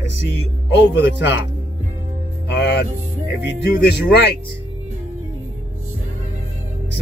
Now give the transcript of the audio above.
And see you over the top. If you do this right.